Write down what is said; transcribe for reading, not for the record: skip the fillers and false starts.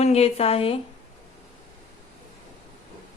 घ्यायचं आहे.